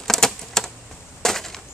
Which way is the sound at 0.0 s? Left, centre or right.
Centre.